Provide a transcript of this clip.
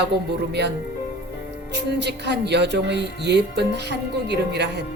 물으면 충직한 여종의 예쁜 한국 이름이라 했다.